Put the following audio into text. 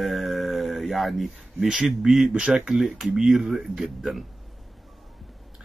يعني نشيد بيه بشكل كبير جدا.